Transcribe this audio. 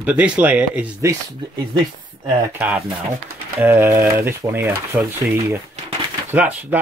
But this layer is this card now, this one here. So let's see. So that's